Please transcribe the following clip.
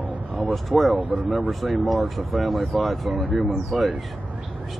I was 12, but had never seen marks of family fights on a human face.